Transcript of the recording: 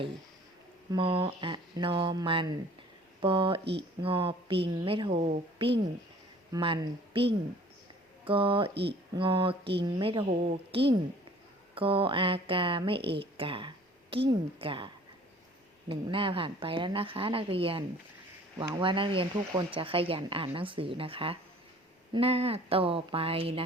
มอะนอมัน ปออิงอปิงไม้โทปิ้ง มันปิ้ง กออิงอกิงไม้โทกิ้ง กออากาไม้เอกกา กิ้งก่า หนึ่งหน้าผ่านไปแล้วนะคะนักเรียน หวังว่านักเรียนทุกคนจะขยันอ่านหนังสือนะคะ หน้าต่อไปนะ